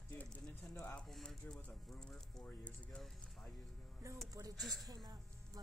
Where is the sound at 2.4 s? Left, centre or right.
Left.